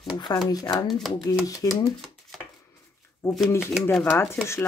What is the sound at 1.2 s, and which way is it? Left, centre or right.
Speech, left.